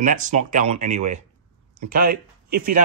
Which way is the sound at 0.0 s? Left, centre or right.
Right.